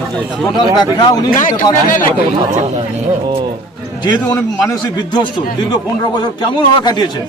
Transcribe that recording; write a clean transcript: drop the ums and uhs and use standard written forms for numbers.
Total ব্যাখ্যা উনি দিতে পারছেন না। যেহেতু উনি মানসিক বিধ্বস্ত, দীর্ঘ 15 বছর কেমন ভাবে কাটিয়েছেন।